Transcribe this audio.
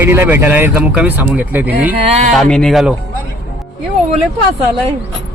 बहिणीला भेटायला इथं मुक्कामी थांबून घेतले तिने. आता आम्ही निघालो. ये बाबा, लय पास आलाय.